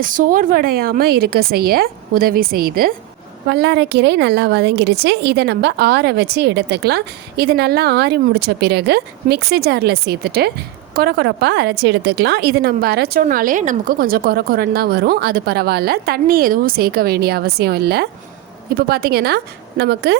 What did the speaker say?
சோர்வடையாமல் இருக்க செய்ய உதவி செய்யுது. வல்லாரைக்கீரை நல்லா வதங்கிருச்சு. இதை நம்ம ஆற வச்சு எடுத்துக்கலாம். இது நல்லா ஆறி முடித்த பிறகு மிக்ஸி ஜாரில் சேர்த்துட்டு கொர கொரப்பாக அரைச்சி எடுத்துக்கலாம். இது நம்ம அரைச்சோனாலே நமக்கு கொஞ்சம் கொர கொரன்னு தான் வரும். அது பரவாயில்ல, தண்ணி எதுவும் சேர்க்க வேண்டிய அவசியம் இல்லை. இப்போ பார்த்திங்கன்னா நமக்கு